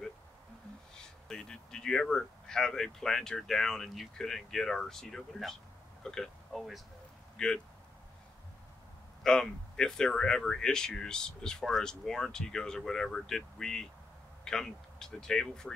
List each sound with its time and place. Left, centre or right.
1.0 s speech: centre
9.2 s speech: centre